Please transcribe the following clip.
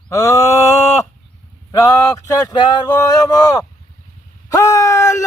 રાક્ષસ ભેરવો.